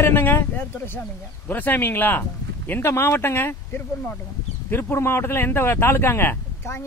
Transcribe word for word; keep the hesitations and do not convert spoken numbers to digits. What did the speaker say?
என்னங்க? பேர் துரைசாமிங்க. துரைசாமிங்களா? எந்த மாவட்டங்க? திருப்பூர் மாவட்டம். திருப்பூர் மாவட்டத்தில் எந்த தாலுக்காங்க? காங்கேயம்.